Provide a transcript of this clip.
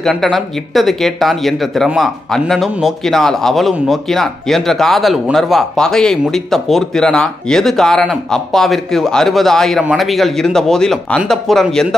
கண்டனம் இட்டது கேட்டான் என்ற திறமா, அண்ணனும் நோக்கினால் அவளும் நோக்கினான் என்ற காதல் உணர்வா, பகையை முடித்த போர்த்திறனா, எது காரணம்? அப்பாவிற்கு 60,000 மனைவிகள் இருந்த போதிலும் அந்தப்புறம் எந்த